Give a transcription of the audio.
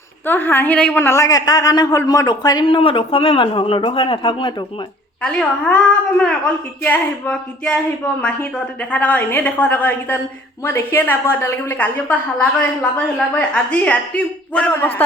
তই হাঁহি থাকিব নালাগে। কাৰ কাৰণে হ'ল মই দেখুৱাই দিম ন, মই দেখুৱামেই মানুহক, নদেখুৱাই নাথাকোঁৱে তোক মই। কালি অহা পৰা মানে অকল কেতিয়া আহিব, কেতিয়া আহিব মাহী, তহঁতে দেখাই থাক, এনেই দেখুৱাই থাক, এইকেইটা মই দেখিয়ে নাপাওঁ এতিয়ালৈকে বুলি। কালিৰ পৰা হালা কৰি হালা কৰি হালা কৰি আজি ৰাতিপুৱা অৱস্থা।